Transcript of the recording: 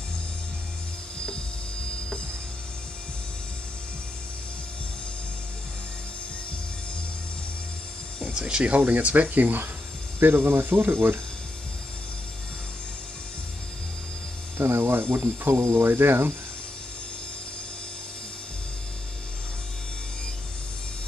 It's actually holding its vacuum better than I thought it would. Don't know why it wouldn't pull all the way down.